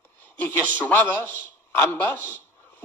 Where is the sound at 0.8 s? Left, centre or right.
Left.